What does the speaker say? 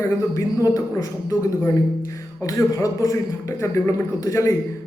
কিন্তু বিন্দুমাত্র কোনো শব্দও কিন্তু করেনি। অথচ ভারতবর্ষ ইনফ্রাস্ট্রাকচার ডেভেলপমেন্ট করতে চাইলেই।